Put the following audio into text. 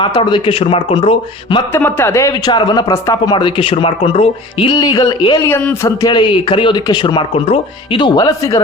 ಮಾತಾಡೋದಕ್ಕೆ ಶುರು ಮಾಡಿಕೊಂಡ್ರು. ಮತ್ತೆ ಮತ್ತೆ ಅದೇ ವಿಚಾರವನ್ನು ಪ್ರಸ್ತಾಪ ಮಾಡೋದಕ್ಕೆ ಶುರು ಮಾಡಿಕೊಂಡ್ರು. ಇಲ್ಲಿಗಲ್ ಏಲಿಯನ್ಸ್ ಅಂತ ಹೇಳಿ ಕರೆಯೋದಕ್ಕೆ ಶುರು ಮಾಡಿಕೊಂಡ್ರು. ಇದು ವಲಸಿಗರ.